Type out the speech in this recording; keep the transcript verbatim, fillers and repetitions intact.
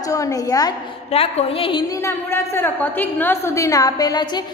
અને યાદ રાખો. અહીંયા હિન્દીના મૂળાક્ષરો કથી ન સુધીના આપેલા છે.